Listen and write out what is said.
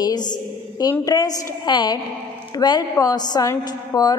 Interest at 12% per.